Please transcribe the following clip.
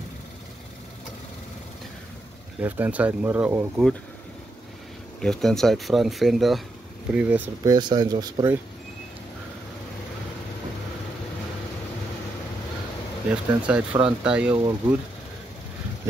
Left hand side mirror all good. Left hand side front fender, previous repair, signs of spray. Left hand side front tire all good.